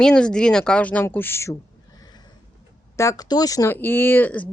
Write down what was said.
Мінус 2 на кожному кущу. Так точно і з.